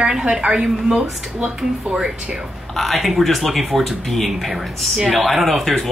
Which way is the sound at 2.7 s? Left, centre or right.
Centre.